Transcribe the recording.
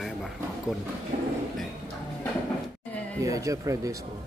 បាទអរគុណ។ Yeah, just press this one.